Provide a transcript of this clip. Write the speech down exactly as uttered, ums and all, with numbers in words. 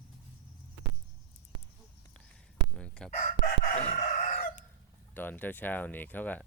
มันครับ ตอนเช้าๆนี่เขาก็